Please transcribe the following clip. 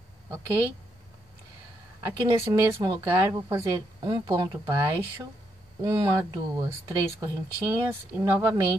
Ok? Aqui nesse mesmo lugar, vou fazer um ponto baixo, uma, duas, três correntinhas e novamente.